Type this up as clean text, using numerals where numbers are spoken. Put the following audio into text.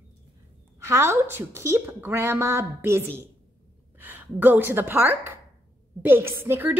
How to keep Grandma busy. Go to the park, bake snickerdoodles.